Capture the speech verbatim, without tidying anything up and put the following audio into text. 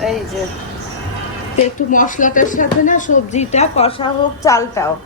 এই যে তো একটু মশলাটার সাথে না সবজিটা কষা হোক, চালটাও।